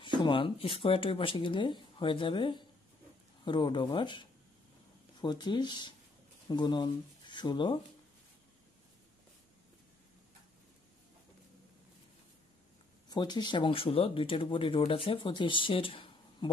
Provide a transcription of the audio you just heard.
সমান স্কোয়ারটা ওই পাশে গেলে হয়ে যাবে রুট ওভার 25 গুণন 16, 25 এবং 16 দুইটার উপরে রুট আছে। 25-এর।